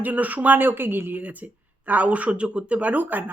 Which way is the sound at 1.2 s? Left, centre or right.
Right.